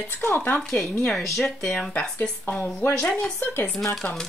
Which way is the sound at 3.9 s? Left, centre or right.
Centre.